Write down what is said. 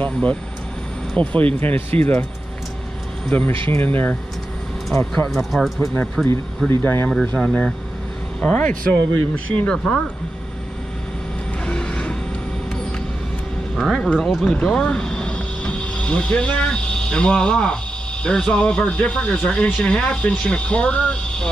Something, but hopefully you can kind of see the machine in there, cutting apart, putting that pretty diameters on there. All right, so we machined our part. All right, we're gonna open the door, look in there, and voila. There's all of our different, there's our inch and a half, inch and a quarter.